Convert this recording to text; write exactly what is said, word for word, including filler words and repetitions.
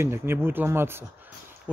Не будет ломаться.